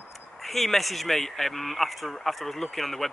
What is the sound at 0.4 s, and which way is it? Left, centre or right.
Speech, centre.